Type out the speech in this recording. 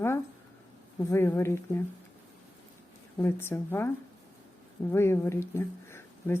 Виворітня, лицьова, виворітня.